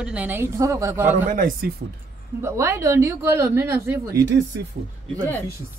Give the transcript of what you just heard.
Na inaitoka kwa But omena is seafood. But why don't you call omena seafood? It is seafood. Even fish is.